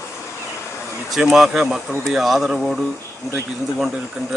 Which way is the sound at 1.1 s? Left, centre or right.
Centre.